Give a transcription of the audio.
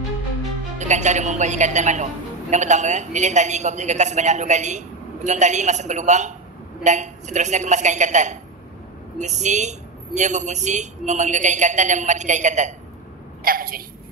Dengan cara membuat ikatan manuk. Yang pertama, lilit tali ke objek kekal sebanyak dua kali, ujung tali masuk ke lubang dan seterusnya kemaskan ikatan. Fungsi, ia berfungsi memanggakan ikatan dan mematikan ikatan. Tak pencuri.